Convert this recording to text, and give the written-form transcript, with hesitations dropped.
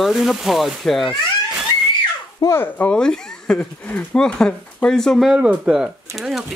Starting a podcast. What, Ollie? What? Why are you so mad about that? I really hope